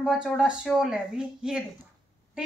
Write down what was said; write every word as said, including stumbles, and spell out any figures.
लंबा चौड़ा शॉल है भी, ये देखो।